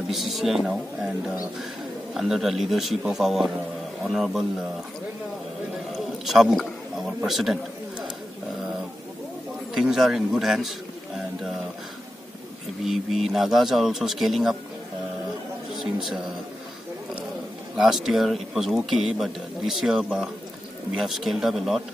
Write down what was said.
BCCI now, and under the leadership of our Honorable Chabu, our president, things are in good hands, and we Nagas are also scaling up since last year it was okay, but this year we have scaled up a lot.